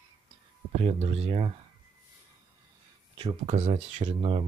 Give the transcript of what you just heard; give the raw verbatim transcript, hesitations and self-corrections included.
Привет, друзья! Хочу показать очередной.